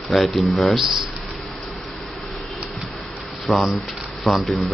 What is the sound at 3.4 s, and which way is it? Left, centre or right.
Speech, centre.